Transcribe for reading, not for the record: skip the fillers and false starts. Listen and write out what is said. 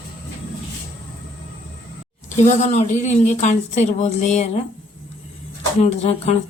ಇವಾಗ ನೋಡ್ರಿ, ನಿಮಗೆ ಕಾಣಿಸ್ತಾ ಇರ್ಬೋದು ಲೇಯರ್. ನೋಡಿದ್ರ ಕಾಣಿಸ್ತಾ.